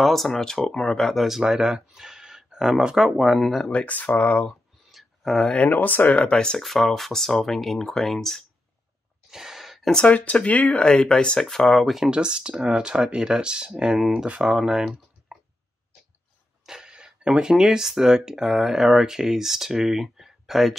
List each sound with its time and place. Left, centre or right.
0.0 s speech: centre
3.3 s speech: centre
3.7 s speech: left
4.9 s a sound: centre
5.4 s speech: centre
5.7 s speech: left; by 6.6 s centre
6.6 s speech: centre
9.3 s gasp: centre
9.9 s speech: left; by 12.1 s centre
12.1 s speech: centre
15.3 s a sound: centre
16.6 s speech: centre